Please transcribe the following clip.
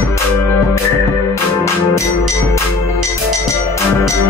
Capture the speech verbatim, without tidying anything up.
(no speech)